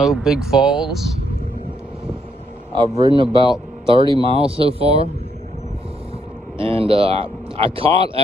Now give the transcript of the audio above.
Big Falls. I've ridden about 30 miles so far, and I caught